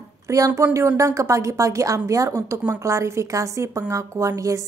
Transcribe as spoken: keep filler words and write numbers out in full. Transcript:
Rian pun diundang ke Pagi-Pagi Ambyar untuk mengklarifikasi pengakuan Yesi.